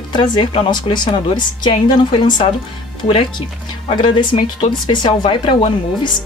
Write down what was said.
Trazer para nós colecionadores, que ainda não foi lançado por aqui. O agradecimento todo especial vai para One Movies.